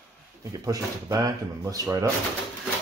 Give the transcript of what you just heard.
I think it pushes to the back and then lifts right up.